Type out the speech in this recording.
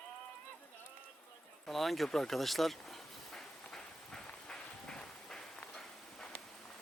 Sallanan köprü arkadaşlar.